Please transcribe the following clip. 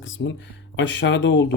Kısmın aşağıda olduğu.